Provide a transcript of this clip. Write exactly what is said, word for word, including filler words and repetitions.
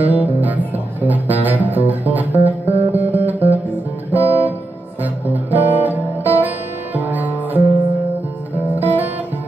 (no speech)